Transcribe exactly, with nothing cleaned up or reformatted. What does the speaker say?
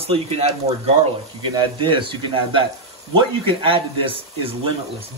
You can add more garlic, you can add this, you can add that. What you can add to this is limitless.